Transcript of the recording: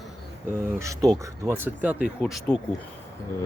Шток 25, ход штоку.